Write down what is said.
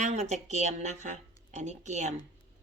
มันจะเกรียมนะคะ อันนี้เกรียม